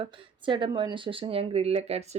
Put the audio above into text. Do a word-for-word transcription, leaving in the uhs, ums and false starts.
ചേട്ടൻ പോയതിന് ശേഷം ഞാൻ ഗ്രില്ലൊക്കെ അടിച്ച്.